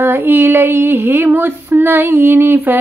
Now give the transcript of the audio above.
إليهم اثنين.